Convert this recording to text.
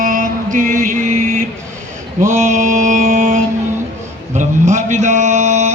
శాంతి. ఓం బ్రహ్మవిదా.